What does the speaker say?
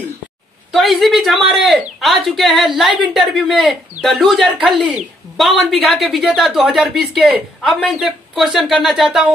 तो इसी बीच हमारे आ चुके हैं लाइव इंटरव्यू में the loser खल्ली, 52 बीघा के विजेता 2020 के। अब मैं इनसे क्वेश्चन करना चाहता हूं।